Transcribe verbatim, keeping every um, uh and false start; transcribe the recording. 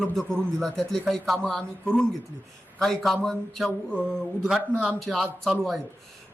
उपलब्ध करून दिला. त्यातले काही कामं आम्ही करून घेतले, काही कामांच्या उद्घाटनं आमचे आज चालू आहेत.